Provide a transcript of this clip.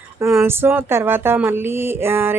So తర్వాత మళ్ళీ.